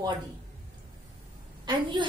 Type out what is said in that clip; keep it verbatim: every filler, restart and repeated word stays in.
Body. And you